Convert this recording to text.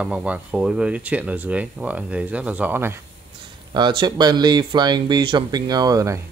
Bằng vàng khối với cái chuyện ở dưới, các bạn thấy rất là rõ này. Chiếc Bentley Flying B Jumping Hour này.